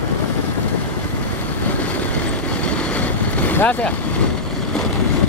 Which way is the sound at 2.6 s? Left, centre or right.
Centre.